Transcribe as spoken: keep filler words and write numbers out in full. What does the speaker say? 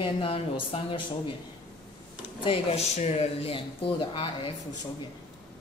边呢有三个手柄，这个是脸部的 R F 手柄。